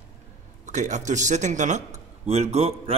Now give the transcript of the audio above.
Okay, after setting the NOC, we'll go